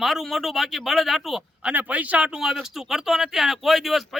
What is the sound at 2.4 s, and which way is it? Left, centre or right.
Speech, centre.